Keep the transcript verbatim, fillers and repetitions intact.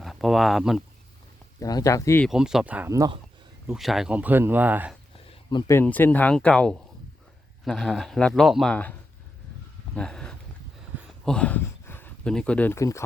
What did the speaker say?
เพราะว่ามัน หลังจากที่ผมสอบถามเนาะลูกชายของเพื่อนว่า มันเป็นเส้นทางเก่า นะฮะลัดเลาะมานะ โอ้ ตัวนี้ก็เดินขึ้นเขา